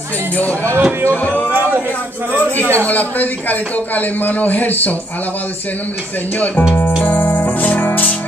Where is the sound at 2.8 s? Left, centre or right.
Left.